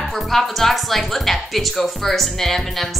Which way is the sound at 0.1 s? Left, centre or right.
Centre.